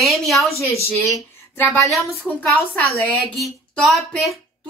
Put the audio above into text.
M ao GG. Trabalhamos com calça leg, topper.